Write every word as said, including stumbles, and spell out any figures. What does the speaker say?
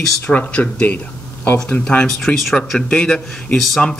Structured data. Oftentimes, tree structured data is something.